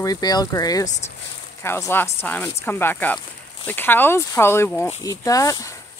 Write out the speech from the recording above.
We bale grazed cows last time and it's come back up. The cows probably won't eat that.